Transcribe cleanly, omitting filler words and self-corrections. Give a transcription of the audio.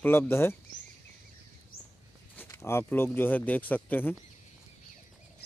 उपलब्ध है, आप लोग जो है देख सकते हैं।